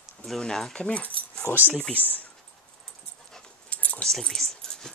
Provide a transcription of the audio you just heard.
Luna, come here. Go sleepies. Go sleepies.